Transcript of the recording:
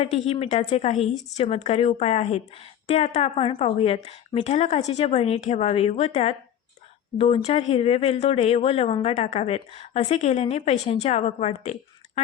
ही मिठाचे काही चमत्कारी उपाय आहेत, ते आता आपण पाहूयात. मिठाला काचेच्या बरणीत ठेवावे व त्यात 2-4 हिरवे वेलदोडे व लवंगा टाकाव्यात. असे केल्याने पैशांची आवक वाढते.